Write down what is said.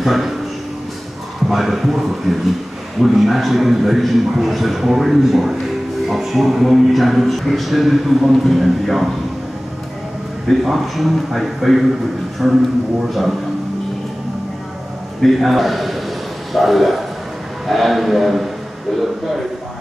Treacherous. By the 4th of June, when the massive invasion force has already embarked, a full-blown channel extended to London and beyond. The option I favored would determine the war's outcome. The Allies started out. And there's a very fine.